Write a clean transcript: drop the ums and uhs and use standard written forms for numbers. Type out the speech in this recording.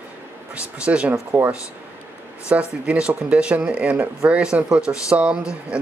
Precision, of course. Sets the initial condition, and various inputs are summed, and